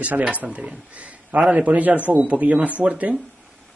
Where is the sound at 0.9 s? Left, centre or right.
Right.